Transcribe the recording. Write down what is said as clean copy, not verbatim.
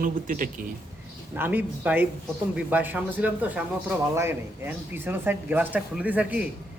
অনুভূতিটা কি? আমি বাইক প্রথম বাইক সামনে ছিলাম তো, সামনে অতটা ভালো লাগে নাই। এখন পিছনের সাইড গ্লাসটা খুলে দিয়েছে আর কি।